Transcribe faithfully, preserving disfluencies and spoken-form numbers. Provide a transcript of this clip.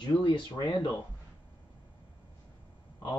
Julius Randle. All